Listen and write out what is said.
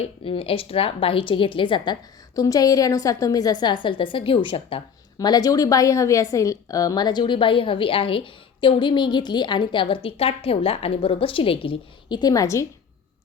Extra बाहीचे घेतले जातात. तुमच्या एरियानुसार तुम्ही जसं असेल तसं घेऊ शकता. मला जेवढी बाही हवी असेल, मला जेवढी बाही हवी आहे तेवढी मी घेतली आणि त्यावरती काट ठेवला आणि बरोबर शिलाई केली. इथे माझी.